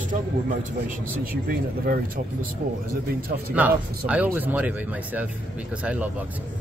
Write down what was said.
Struggled with motivation since you've been at the very top of the sport? Has it been tough to get up for some? I always motivate myself because I love boxing.